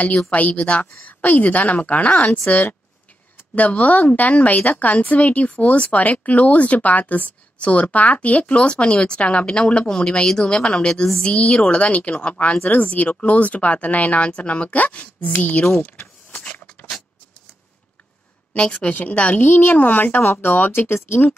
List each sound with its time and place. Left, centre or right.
0.3 s a woman's voice: left
16.3 s vehicle: left
18.5 s a woman's voice: centre; by 21.4 s left